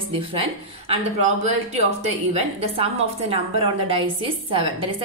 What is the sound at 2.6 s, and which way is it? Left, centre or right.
Speech, centre.